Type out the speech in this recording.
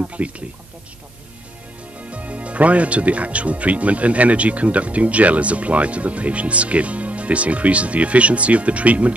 Completely. Prior to the actual treatment, an energy-conducting gel is applied to the patient's skin. This increases the efficiency of the treatment.